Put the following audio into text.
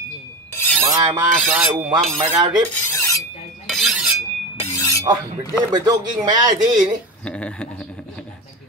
ไม่ อูมัมไม่กล้าริบ อ๋อ นี่ไปโต๊ะกิ้งไม่ไอ้ที่นี่